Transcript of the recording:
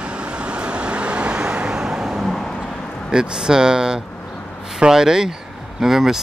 It's Friday, November